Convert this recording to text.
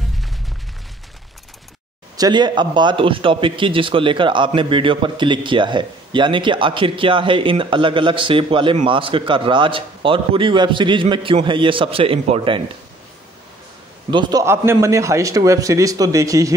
चलिए अब बात उस टॉपिक की जिसको लेकर आपने वीडियो पर क्लिक किया है, यानी कि आखिर क्या है इन अलग अलग शेप वाले मास्क का राज और पूरी वेब सीरीज में क्यों है ये सबसे इम्पोर्टेंट। दोस्तों, आपने money heist web series तो देखी ही।